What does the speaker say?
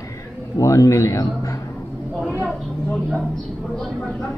1 milliamp.